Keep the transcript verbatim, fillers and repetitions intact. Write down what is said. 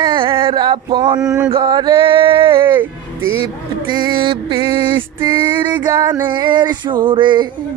আপন ঘরে, তৃপ্তি বৃষ্টির গানের সুরে।